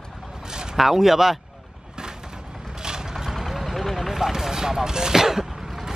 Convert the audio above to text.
Hả ông Hiệp ơi? Đây là nơi bảo tồn.